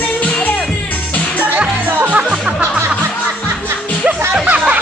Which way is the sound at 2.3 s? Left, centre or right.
Right.